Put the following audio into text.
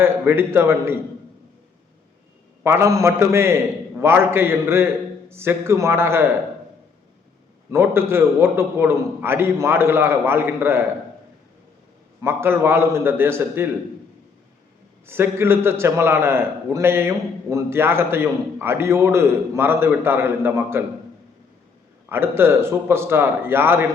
வெடித்தவன் நீ. பணம் மட்டுமே வாழ்க்கை என்று செக்கு மாடாக நோட்டுக்கு ஓட்டு போடும் அடி மாடுகளாக வாழ்கின்ற மக்கள் வாழும் இந்த தேசத்தில் செக்கிழுத்த செம்மலான உன்னையையும் உன் தியாகத்தையும் அடியோடு மறந்து விட்டார்கள் இந்த மக்கள். அடுத்த சூப்பர் ஸ்டார் யார்?